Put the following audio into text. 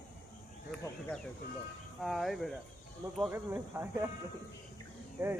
পকেটে আছে সুন্দর। এই বেটা, আমার পকেট নেই ভাই। এই।